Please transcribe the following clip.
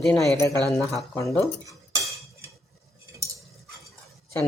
ಪುದೀನ ಎಲೆಗಳನ್ನು ಹಾಕ್ಕೊಂಡು.